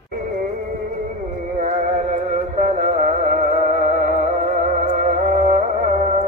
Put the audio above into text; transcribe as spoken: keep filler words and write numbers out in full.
على الفلاح.